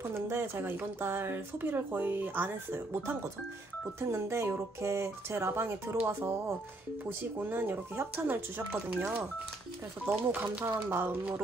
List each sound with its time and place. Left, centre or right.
0.1 s speech: right
10.0 s speech: right